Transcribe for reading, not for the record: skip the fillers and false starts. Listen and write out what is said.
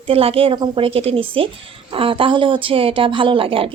লাগে এরকম করে কেটে নিচ্ছি, তাহলে হচ্ছে এটা ভালো লাগে আর কি।